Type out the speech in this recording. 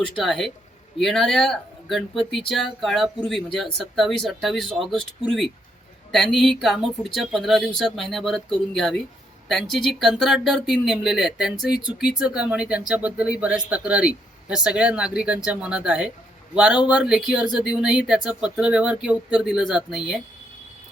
गोष्ट आहे. येणाऱ्या गणपतीच्या काळापूर्वी म्हणजे 27-28 ऑगस्ट पूर्वी त्यांनी ही कामं पुढच्या 15 दिवसात, महिन्याभरात करून घ्यावी. त्यांची जी कंत्राटदार तीन नेमलेले आहेत, त्यांचंही चुकीचं काम आणि त्यांच्याबद्दलही बऱ्याच तक्रारी ह्या सगळ्या नागरिकांच्या मनात आहे. वारंवार लेखी अर्ज देऊनही त्याचा पत्रव्यवहार किंवा उत्तर दिलं जात नाहीये.